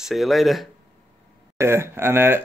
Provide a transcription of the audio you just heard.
See you later. Yeah, and